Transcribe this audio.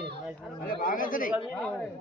अरे भागे से नहीं।